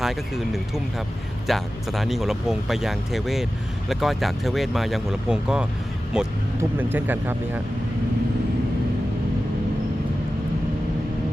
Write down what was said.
ท้ายก็คือ1 ทุ่มครับจากสถานีหัวลำโพงไปยังเทเวศแล้วก็จากเทเวศมายังหัวลำโพงก็หมดทุ่มหนึ่งเช่นกันครับนี่ฮะ